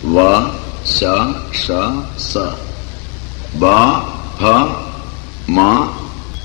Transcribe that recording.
വ, ശ, ഷ, സ, ബ, ഭ, മ.